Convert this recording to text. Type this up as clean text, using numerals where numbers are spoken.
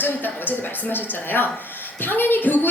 있다고 어제도 말씀하셨잖아요. 당연히 교구.